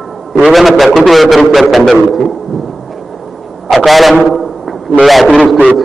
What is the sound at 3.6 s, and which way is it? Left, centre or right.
Speech, centre.